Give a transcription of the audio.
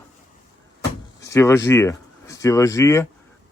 Стілажі. Стілажі.